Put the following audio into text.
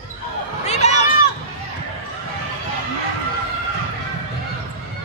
Rebound!